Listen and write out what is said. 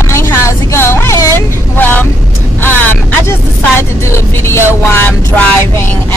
How's it going? Well, I just decided to do a video while I'm driving.